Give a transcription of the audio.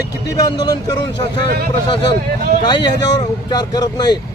किती बी आंदोलन करून शासन प्रशासन काही ह्याच्यावर उपचार करत नाही.